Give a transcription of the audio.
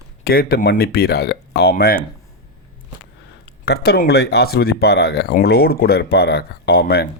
கேட்டு மன்னிப்பீராக. ஆமென். கர்த்தர் உங்களை ஆசீர்வதிப்பாராக, உங்களோடு கூட இருப்பாராக. ஆமென்.